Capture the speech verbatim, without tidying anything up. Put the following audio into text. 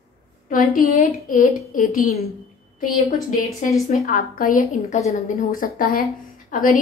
twenty eight eight eighteen. तो ये कुछ डेट्स हैं जिसमें आपका या इनका जन्मदिन हो सकता है। अगर।